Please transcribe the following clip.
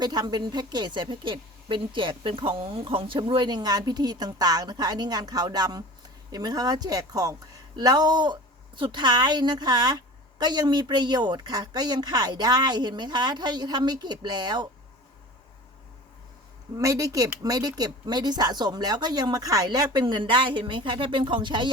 ไปทำเป็นแพ็กเกจใส่แพ็กเกจเป็นแจกเป็นของชำร่วยในงานพิธีต่างๆนะคะ อันนี้งานขาวดำเห็นไหมคะก็แจกของแล้วสุดท้ายนะคะ ก็ยังมีประโยชน์ค่ะ ก็ยังขายได้เห็นไหมคะ ถ้าไม่เก็บแล้ว ไม่ได้เก็บไม่ได้เก็บไม่ได้สะสมแล้วก็ยังมาขายแลกเป็นเงินได้เห็นไหมคะ ถ้าเป็นของใช้